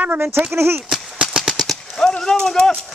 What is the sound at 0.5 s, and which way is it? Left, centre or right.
Speech, right.